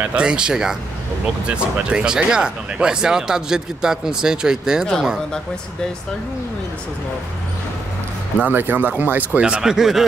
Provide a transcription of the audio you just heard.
Tem que chegar. O louco 250 tem que chegar. Ué, se ela tá do jeito que tá com 180, cara, mano. Vai andar com S10 estágio 1 aí dessas novas. Não, não é que andar com mais coisa. Não, mais coisa.